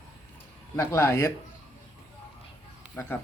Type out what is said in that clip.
นักล่าเห็ดนะครับ